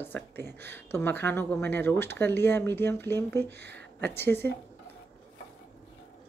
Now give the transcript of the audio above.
सकते हैं। तो मखानों को मैंने रोस्ट कर लिया है मीडियम फ्लेम पे अच्छे से।